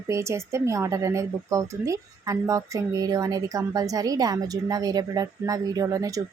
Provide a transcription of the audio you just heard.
Pay చేస్తే మీ order అనేది book అవుతుంది. అన్బాక్సింగ్ వీడియో అనేది కంపల్సరీ. డ్యామేజ్ ఉన్న, వేరే ప్రొడక్ట్ ఉన్న వీడియోలోనే.